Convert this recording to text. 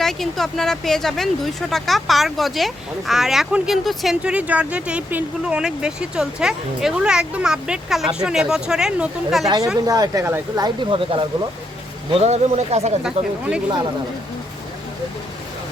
কিন্তু আপনারা পেয়ে যাবেন 200 টাকা পার গজে। আর এখন কিন্তু সেঞ্চুরি জর্জেট এই প্রিন্টগুলো অনেক বেশি চলছে। এগুলো একদম আপডেট কালেকশন, এবছরের নতুন কালেকশন। একটা কালার একটু লাইট ডিপ হবে, কালারগুলো বোঝা যাবে মনে হয় কাছাকাছি, তবে অনেক প্রিন্টগুলো আলাদা আলাদা।